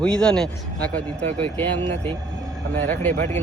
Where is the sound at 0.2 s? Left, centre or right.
Centre.